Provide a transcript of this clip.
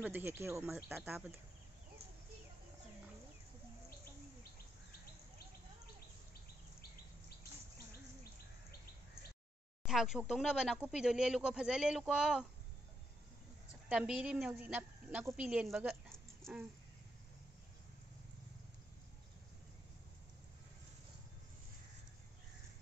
ꯍꯦꯛꯀꯦ ꯇꯥꯕꯗꯣ꯫ ꯊꯥꯎ ꯁꯣꯛ ꯇꯧꯅꯕ ꯅꯥꯀꯨꯞꯄꯤꯗꯣ ꯂꯦꯜꯂꯨꯀꯣ, ꯐꯖ ꯂꯦꯜꯂꯨꯀꯣ꯫ ꯇꯝꯕꯤꯔꯤꯕꯅꯦ ꯍꯧꯖꯤꯛ ꯅꯥꯀꯨꯞꯄꯤ ꯂꯦꯟꯕꯒ꯫